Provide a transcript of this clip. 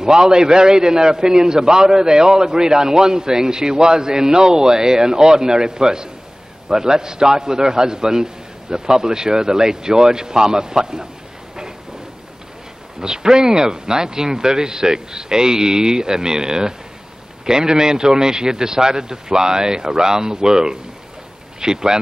While they varied in their opinions about her, they all agreed on one thing: she was in no way an ordinary person. But let's start with her husband, the publisher, the late George Palmer Putnam. In the spring of 1936, A.E. Amelia came to me and told me she had decided to fly around the world. She planned